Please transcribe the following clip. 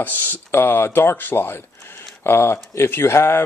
Darkslide. If you have